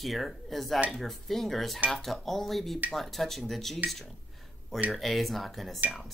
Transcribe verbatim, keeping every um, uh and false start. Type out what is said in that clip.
Here is that your fingers have to only be touching the G string, or your A is not going to sound.